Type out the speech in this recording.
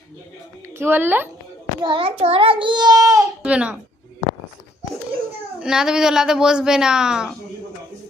কি বললে? চড়ো চড়ো গিয়ে। বসবে না, না তুমি দোলাতে বসবে না।